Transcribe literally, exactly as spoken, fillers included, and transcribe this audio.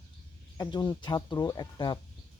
একজন ছাত্র একটা।